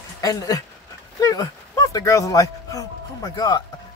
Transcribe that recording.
And both the girls are like, oh my God.